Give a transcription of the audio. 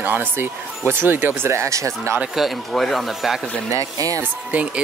Honestly, what's really dope is that it actually has Nautica embroidered on the back of the neck, and this thing